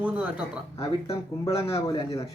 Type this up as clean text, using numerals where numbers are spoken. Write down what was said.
3 നക്ഷത്രം. അവിട്ടം കുമ്പളങ്ങ പോലെ 5 നക്ഷത്രം.